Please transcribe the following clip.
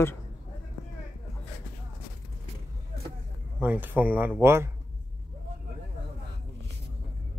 Magnitofonlar bor.